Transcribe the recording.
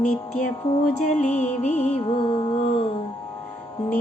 నిత్య పూజలీవివో.